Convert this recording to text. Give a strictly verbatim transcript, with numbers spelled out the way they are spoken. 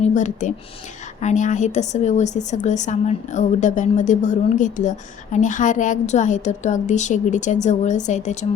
मी भरते. आणि आहे तसं व्यवस्थित सगळं सामान डब्यांमध्ये भरून घेतलं. आणि हा रॅक जो आहे तर तो अगदी शेगडीच्या जवळच आहे, त्याच्यामुळे.